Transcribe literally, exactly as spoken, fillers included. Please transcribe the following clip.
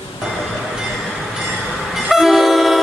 (no speech)